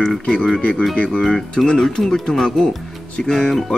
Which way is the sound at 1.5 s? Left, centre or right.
Centre.